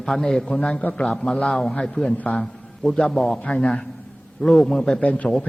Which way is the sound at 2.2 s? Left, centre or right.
Left.